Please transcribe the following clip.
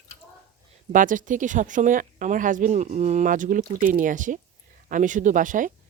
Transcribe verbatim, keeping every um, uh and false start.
বাজার থেকে সবসময় আমার হাজব্যান্ড মাছগুলো কুটিয়ে নিয়ে আসে, আমি শুধু বাসায়।